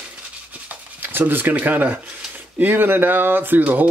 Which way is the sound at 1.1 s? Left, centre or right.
Right.